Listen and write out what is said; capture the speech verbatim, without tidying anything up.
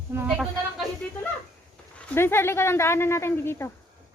Mga Ko na lang kayo dito lang. Doon sa likod ang daanan natin, di dito.